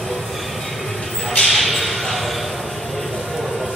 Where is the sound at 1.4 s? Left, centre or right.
Centre.